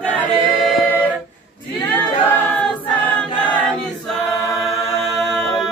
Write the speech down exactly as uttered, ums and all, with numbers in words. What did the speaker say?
Tichasanganiswa.